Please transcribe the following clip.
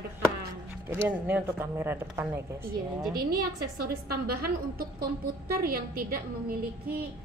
Depan. Jadi ini untuk kamera depan ya guys. ya. Iya, Jadi ini aksesoris tambahan untuk komputer yang tidak memiliki.